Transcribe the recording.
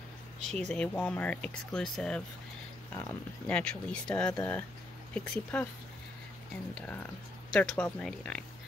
She's a Walmart exclusive Naturalista, the Pixie Puff, and they're $12.99.